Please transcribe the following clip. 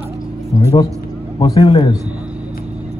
Hay dos posibles.